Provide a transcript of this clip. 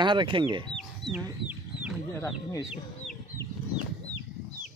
कहाँ रखेंगे? रखेंगे इसको।